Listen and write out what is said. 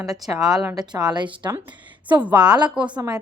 అంటే చాలా అంటే చాలా ఇష్టం. సో వాళ్ళ కోసం అయితే.